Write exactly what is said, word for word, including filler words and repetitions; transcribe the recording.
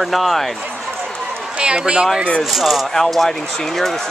Nine. Hey, Number nine is uh, Al Whiting Senior This